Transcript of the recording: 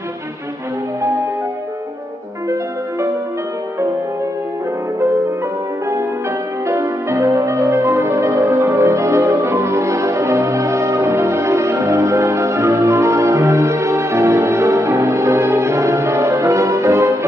(no speech)